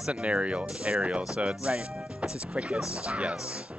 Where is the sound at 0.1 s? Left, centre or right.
Right.